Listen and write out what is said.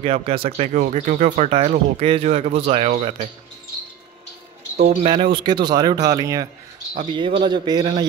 कि आप कह सकते हैं कि हो गए, क्योंकि फर्टाइल होके जो है कि वो ज़ाया हो गए थे। तो मैंने उसके तो सारे उठा लिए हैं। अब ये वाला जो पेड़ है ना,